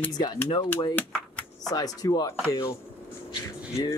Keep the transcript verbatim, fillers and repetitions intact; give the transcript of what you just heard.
He's got no weight, size two aught kale.